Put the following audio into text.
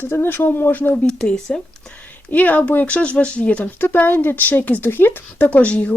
На що можна обійтися. І або якщо ж у вас є там стипендія чи якийсь дохід, також їх.